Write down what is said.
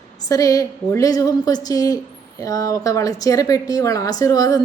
సరే, ఓల్డేజ్ హోమ్కి వచ్చి ఒక వాళ్ళకి చీర పెట్టి వాళ్ళ ఆశీర్వాదం.